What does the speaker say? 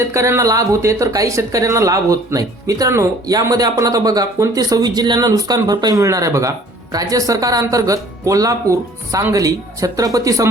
शेतकऱ्यांना लाभ होते तर काही शेतकऱ्यांना लाभ होत नाही. मित्रांनो, यामध्ये आपण आता बघा कोणते 26 जिल्ह्यांना नुकसान भरपाई मिळणार आहे. बघा, राज्य सरकार अंतर्गत कोल्हापूर, सांगली, छत्रपती.